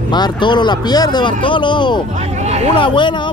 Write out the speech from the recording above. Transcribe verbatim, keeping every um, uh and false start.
Bartolo la pierde, Bartolo. Una buena.